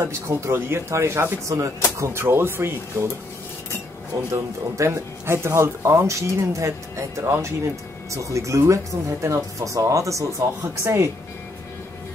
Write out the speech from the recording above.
Etwas kontrolliert haben. Er ist auch ein bisschen so ein Control-Freak, oder? Und dann hat er halt anscheinend so ein bisschen geschaut und hat dann an der Fassade so Sachen gesehen.